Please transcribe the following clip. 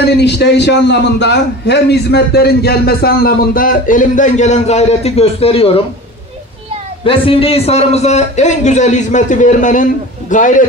İşleyiş anlamında hem hizmetlerin gelmesi anlamında elimden gelen gayreti gösteriyorum. Ve Sivrihisar'ımıza en güzel hizmeti vermenin gayreti.